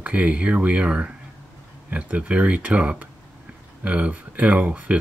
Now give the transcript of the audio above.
Okay, here we are at the very top of L.